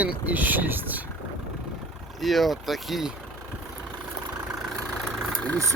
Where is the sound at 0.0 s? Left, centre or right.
Right.